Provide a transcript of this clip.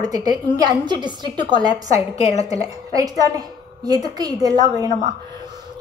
கொடுத்துட்டு இங்கே 5 district collapse ஆகிடும் கேரளத்தில், ரைட் தானே? எதுக்கு இதெல்லாம் வேணுமா?